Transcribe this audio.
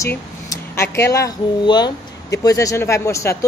Aquela rua, depois a Jana vai mostrar.